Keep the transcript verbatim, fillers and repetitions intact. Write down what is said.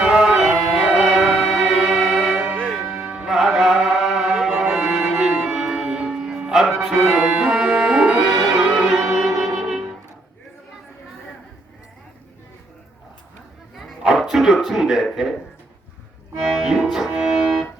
అర్జునుడు. అర్జునుడు వచ్చిందైతే ఇంచు.